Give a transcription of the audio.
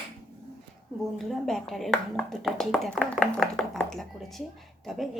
বন্ধুরা, ব্যাটারের ঘনত্বটা ঠিক দেখো এখন কতটা পাতলা করেছি, তবে।